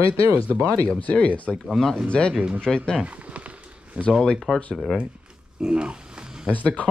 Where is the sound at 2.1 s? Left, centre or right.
Left.